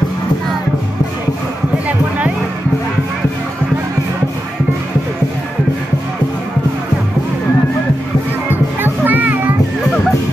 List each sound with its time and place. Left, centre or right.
1.9 s music: right
8.8 s music: right